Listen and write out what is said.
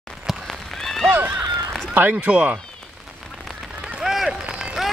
Eigentor.